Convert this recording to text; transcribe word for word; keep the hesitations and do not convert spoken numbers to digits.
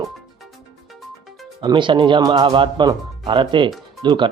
હંમેશાની જેમ આ વાત પણ ભારતે દુર્ઘટના.